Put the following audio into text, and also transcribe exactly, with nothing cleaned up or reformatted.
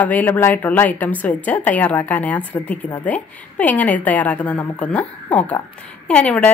Available ആയിട്ടുള്ള items വെച്ച് തയ്യാറാക്കാനാണ് ഞാൻ ശ്രദ്ധിക്കുന്നത്. അപ്പോൾ എങ്ങനെ ഇത് തയ്യാറാക്കുന്നത് നമുക്കൊന്ന് നോക്കാം. ഞാനിവിടെ